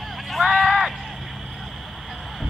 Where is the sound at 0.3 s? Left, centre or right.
Centre.